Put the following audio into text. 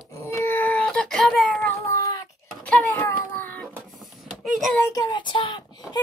Yeah, the Kimura lock! Kimura lock! He ain't gonna tap!